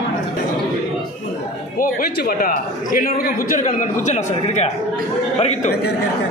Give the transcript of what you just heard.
ఓ పోయిచ్చు బట ఎన్నో బుజ్జను కనుక బుజ్జన వస్తుంది ఇక్కడికి పరిగెత్తు.